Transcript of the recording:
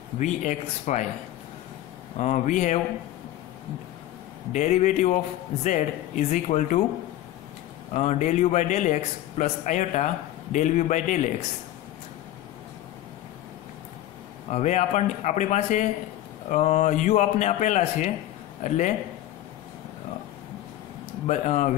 Vxy. We have derivative of z is equal to del u by del x plus iota del v by del x. હવે આપણી પાસે U આપને આપેલા છે, એટલે.